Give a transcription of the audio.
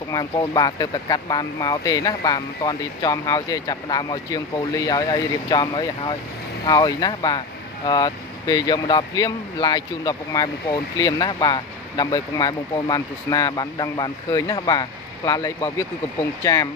ពុកម៉ែបងប្អូនបាទទៅតែកាត់បានមកទេណាបាទមិនទាន់រៀបចំហើយទេចាប់ផ្ដើមឲ្យជាងប៉ូលីឲ្យអីរៀបចំអីហើយឲ្យណាបាទអឺពេលយកមកដល់ភ្លាមឡាយជូនដល់ពុកម៉ែបងប្អូនភ្លាមណាបាទដើម្បីពុកម៉ែបងប្អូនបានទស្សនាបានដឹងបានឃើញណាបាទផ្លាកលេខរបស់វាគឺកំពង់ចាម។